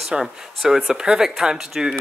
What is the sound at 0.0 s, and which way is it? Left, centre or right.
Speech, centre.